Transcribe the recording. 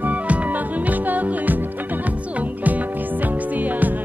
Machen mich verrückt und der hat zum Glück sexy.